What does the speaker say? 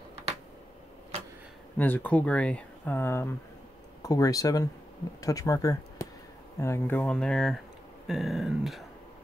And there's a cool gray 7 touch marker, and I can go on there and